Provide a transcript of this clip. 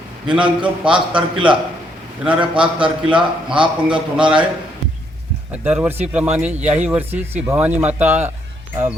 दिनांक 5 तारखेला, येणाऱ्या 5 तारखेला महापंगत होणार आहे. दरवर्षीप्रमाणे याही वर्षी श्री भवानी माता.